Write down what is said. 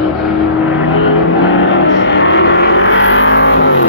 (no speech)